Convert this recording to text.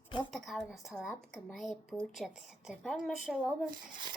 Ось така у нас лапка має получитися. Тепер ми ще робимо.